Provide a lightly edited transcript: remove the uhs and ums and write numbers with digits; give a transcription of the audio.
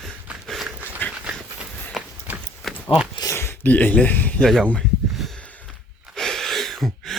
အော်ဒီအိမ်လေးရရောက်မယ်။